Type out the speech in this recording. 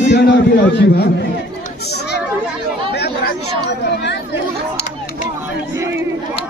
Chana pira chiba.